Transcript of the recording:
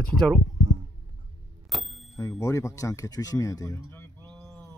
진짜로? 자, 이거 머리 박지 않게 조심해야 돼요.